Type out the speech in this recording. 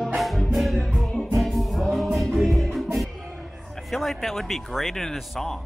I feel like that would be great in a song.